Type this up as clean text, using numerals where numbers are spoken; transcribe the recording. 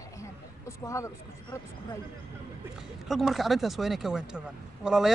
Ahayn isku hadal, isku fikrad, isku ra'yi. Raggu marka arrintaas waa inay ka waantoobaan, walaalayaal.